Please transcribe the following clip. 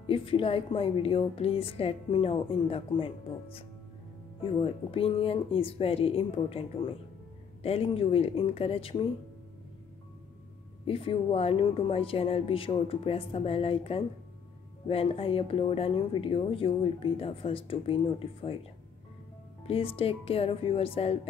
If you like my video, please let me know in the comment box. Your opinion is very important to me. Telling you will encourage me. If you are new to my channel, be sure to press the bell icon. When I upload a new video, you will be the first to be notified. Please take care of yourself.